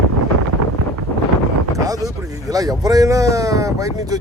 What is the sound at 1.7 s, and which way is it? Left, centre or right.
Speech, centre.